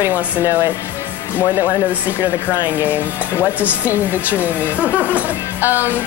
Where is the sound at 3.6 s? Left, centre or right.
Right.